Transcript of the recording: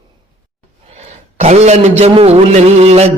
కళ్ళ నిజములెల్ల.